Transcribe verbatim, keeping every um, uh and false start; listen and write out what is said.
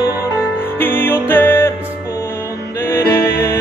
Y yo te responderé.